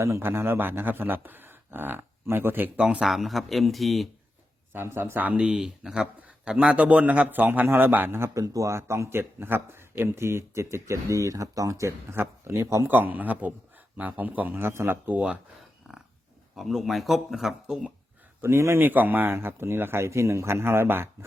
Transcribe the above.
1,500 บาทนะครับสำหรับ ไมโครเทคตอง3นะครับ MT 333D นะครับถัดมาตัวบนนะครับ 2,500 บาทนะครับ เป็นตัวตอง7นะครับ MT 777D นะครับตอง7นะครับ ตัวนี้พร้อมกล่องนะครับผมมาพร้อมกล่องนะครับสำหรับตัว พร้อมลูกไม้ครบนะครับลูกตัวนี้ไม่มีกล่องมาครับ ตัวนี้ราคาอยู่ที่ 1,500 บาท